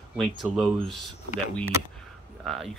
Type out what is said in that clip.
Link to Lowe's that you